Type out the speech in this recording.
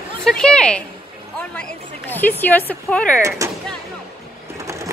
It's okay. On my Instagram. She's your supporter. Yeah, I know.